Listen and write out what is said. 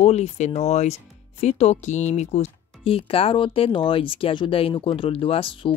Polifenóis, fitoquímicos e carotenoides, que ajudam aí no controle do açúcar.